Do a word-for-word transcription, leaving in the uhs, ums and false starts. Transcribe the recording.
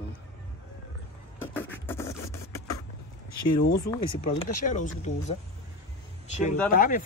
Cheiroso, esse produto é cheiroso que tu usa. Cheiro, tá, minha